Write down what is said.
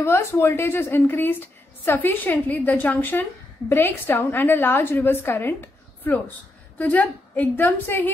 Reverse voltage is increased sufficiently, the junction breaks down and a large reverse current flows. तो जब एकदम से ही